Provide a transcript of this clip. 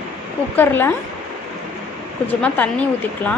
குக்கரில் கொஞ்சமாக தண்ணி ஊற்றிக்கலாம்.